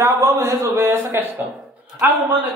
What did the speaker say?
Vamos resolver essa questão. Arrumando.